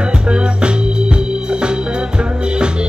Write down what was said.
(no speech)